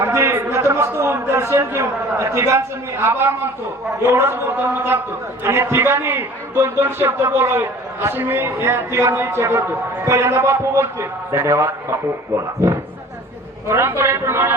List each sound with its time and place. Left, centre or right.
0.0 s a man's voice: right
13.7 s a man's voice: right